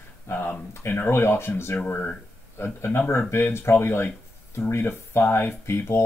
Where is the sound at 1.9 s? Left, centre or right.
Left.